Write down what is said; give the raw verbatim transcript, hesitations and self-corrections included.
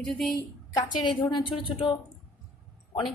যদি এই কাচের এই ধরনের ছোটো ছোটো অনেক।